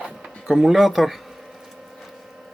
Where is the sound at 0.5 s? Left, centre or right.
Centre.